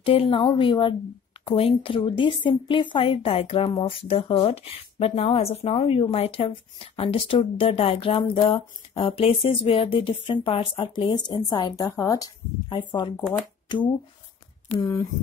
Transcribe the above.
Till now we were going through the simplified diagram of the heart, but now as of now you might have understood the diagram, the places where the different parts are placed inside the heart. I forgot to